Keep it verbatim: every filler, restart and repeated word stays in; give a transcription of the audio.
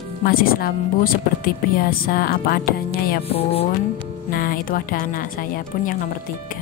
Masih selambu seperti biasa, apa adanya ya Bun. Nah, itu ada anak saya pun yang nomor tiga.